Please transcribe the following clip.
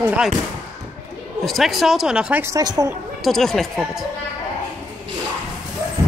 Eruit. Dus streksalto en dan gelijk streksprong tot ruglig bijvoorbeeld.